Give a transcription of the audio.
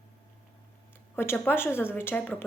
Хоча Пашу зазвичай.